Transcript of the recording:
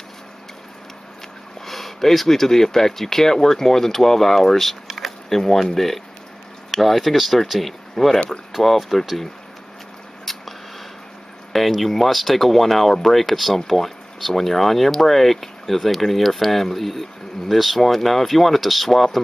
Basically to the effect, you can't work more than 12 hours in one day. I think it's 13. Whatever. 12, 13. And you must take a 1 hour break at some point. So when you're on your break, you're thinking of your family. This one, now if you wanted to swap them